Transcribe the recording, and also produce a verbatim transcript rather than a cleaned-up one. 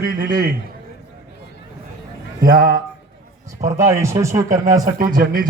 Lily या स्पर्धा यशस्वी करण्यासाठी ज्यांनी.